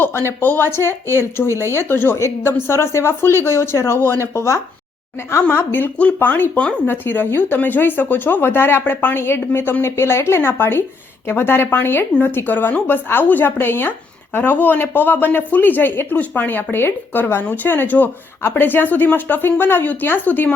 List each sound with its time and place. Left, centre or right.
0.0 s speech: left
5.5 s speech: left